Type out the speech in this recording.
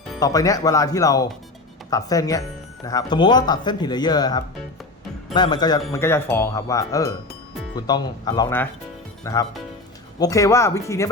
ต่อไปเนี้ยเวลาที่เรา ตัดเส้นเนี้ยนะครับ สมมุติว่าตัดเส้นผิด layer ครับ แม่มันก็จะฟ้องครับว่า เออ คุณต้อง unlock นะ นะครับ โอเคว่าวิธีนี้